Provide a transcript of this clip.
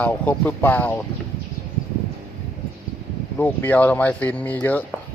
ครบหรือเปล่า ลูกเดียวทำไมซีลมีเยอะ